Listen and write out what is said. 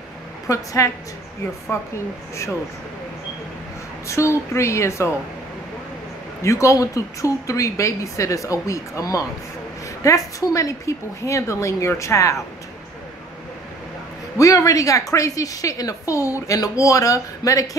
Protect your fucking children. 2, 3 years old. You going through 2, 3 babysitters a week, a month. That's too many people handling your child. We already got crazy shit in the food, in the water, medication.